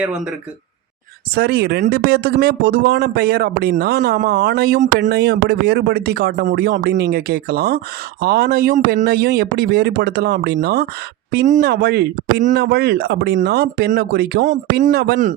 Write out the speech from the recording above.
வந்திருக்கு. சரி, ரெண்டு பேர்த்துக்குமே பொதுவான பெயர் அப்படின்னா நாம் ஆணையும் பெண்ணையும் எப்படி வேறுபடுத்தி காட்ட முடியும் அப்படின்னு நீங்கள் கேட்கலாம். ஆணையும் பெண்ணையும் எப்படி வேறுபடுத்தலாம் அப்படின்னா, பின்னவள், பின்னவள் அப்படின்னா பெண்ணை குறிக்கும். பின்னவன்.